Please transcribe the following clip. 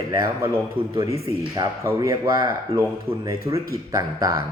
แล้วมาลงทุนตัวที่ 4 ครับเขาเรียกว่าลงทุนในธุรกิจต่าง